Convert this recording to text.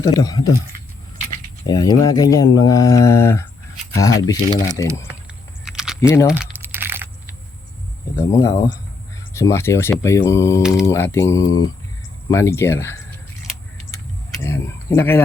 Ito. Ayan, yung mga ganyan, mga haharvestin na natin. Yun, oh. Ito mga, oh. Sumasayaw pa yung ating manager. Ayan. Kinakailangan.